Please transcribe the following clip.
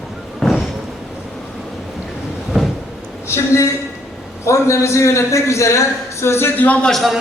Şimdi kongremizi yönetmek üzere sözü Divan Başkanı.